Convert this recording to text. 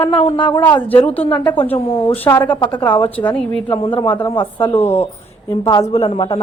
ఉన్నా కూడా అది జరుగుతుందంటే కొంచెం హుషారుగా పక్కకు రావచ్చు, కానీ వీటిలో ముందర మాత్రం అస్సలు ఇంపాసిబుల్ అనమాట.